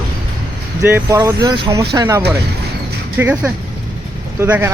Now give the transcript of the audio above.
যে পরবর্তী সমস্যায় না পড়ে, ঠিক আছে? তো দেখেন।